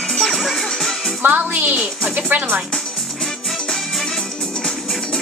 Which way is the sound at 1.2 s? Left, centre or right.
Right.